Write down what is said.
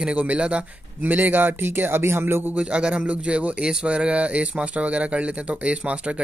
को मिला था, मिलेगा, ठीक है। अभी हम लोग को कुछ, अगर हम लोग जो है वो एस वगैरह, एस मास्टर वगैरह कर लेते हैं तो एस मास्टर।